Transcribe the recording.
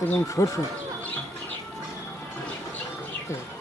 এবং সরষে।